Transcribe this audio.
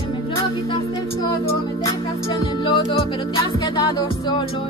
Me lo quitaste todo, me dejaste en el lodo, pero te has quedado solo.